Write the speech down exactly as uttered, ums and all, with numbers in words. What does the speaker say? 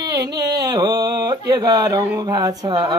हो के गरौँ भाछ।